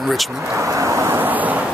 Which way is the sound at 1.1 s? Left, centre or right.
Right.